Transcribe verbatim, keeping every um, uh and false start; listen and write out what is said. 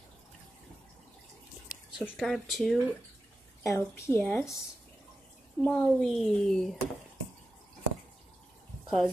Subscribe to L P S Molly. Cause